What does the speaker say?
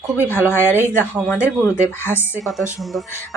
খুবই ভালো হয়। আর এই দেখো আমাদের গুরুদেব হাসছে কত সুন্দর।